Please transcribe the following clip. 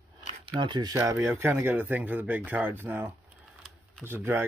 Not too shabby. I've kind of got a thing for the big cards now. There's a